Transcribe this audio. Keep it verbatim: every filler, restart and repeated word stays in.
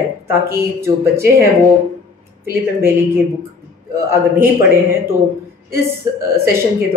ताकि जो बच्चे हैं वो फिलिप एम बेली की बुक अगर नहीं पढ़े हैं तो इस सेशन के।